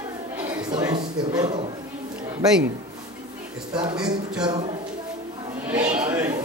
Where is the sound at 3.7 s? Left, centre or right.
Centre.